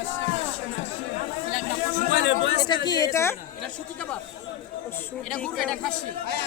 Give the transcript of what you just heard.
এটা কি? এটা এটা সুতি কাবাব, এটা গরু, এটা খাসি।